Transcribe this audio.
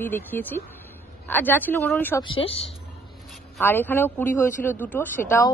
দেখিয়েছি, আর যা ছিল মোটামুটি সব শেষ। আর এখানেও কুড়ি হয়েছিল দুটো, সেটাও।